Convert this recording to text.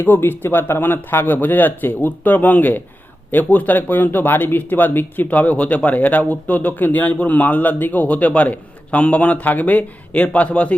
বৃষ্টিপাত তার মানে থাকবে, বোঝা যাচ্ছে। উত্তরবঙ্গে 21 তারিখ পর্যন্ত ভারী বৃষ্টিপাত বিক্ষিপ্তভাবে হতে পারে। এটা উত্তর দক্ষিণ দিনাজপুর, মালদার দিকেও হতে পারে, সম্ভাবনা থাকবে। এর পাশাপাশি।